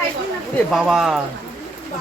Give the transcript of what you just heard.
ওরে বাবা।